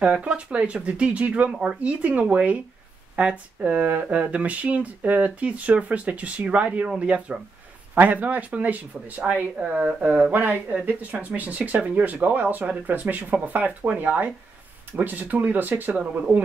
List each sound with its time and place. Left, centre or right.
0.0 s speech: right